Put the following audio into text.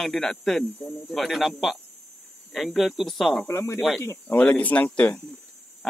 Dia nak turn sebab dia nampak angle tu besar. Berapa lama dia Wide. Parking? Oh, lagi senang turn.